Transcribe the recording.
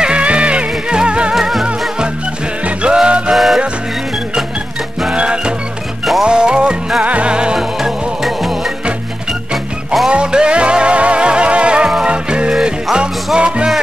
Watching over, yes, he is, my Lord. All night, all day. I'm so glad.